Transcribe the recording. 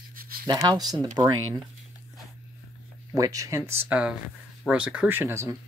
The House in the Brain, which hints of Rosicrucianism.